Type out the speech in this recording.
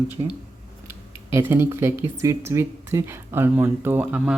છે Ethnic flaky sweets with almond. તો આમાં.